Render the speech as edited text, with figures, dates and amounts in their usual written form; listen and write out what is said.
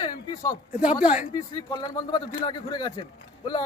MP সব। এটা MP Shri কল্যাণ বন্দ্যোপাধ্যায় দুদিন আগে ঘুরে গেছেন, বললো।